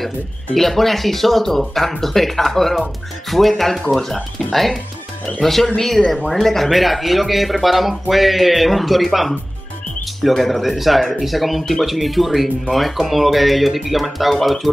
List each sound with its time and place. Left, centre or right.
0.6 s speech: centre
5.9 s speech: centre
6.2 s speech: centre